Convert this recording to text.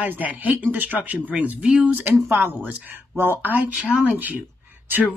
That hate and destruction brings views and followers. Well, I challenge you to